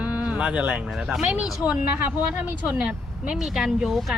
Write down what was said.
น่าจะแรงในระดับ ไม่มีชนนะคะ เพราะว่าถ้ามีชนเนี่ยไม่มีการโยกกัน